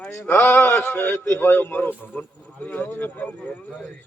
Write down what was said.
સહેતી હોય મારો ભગવાન.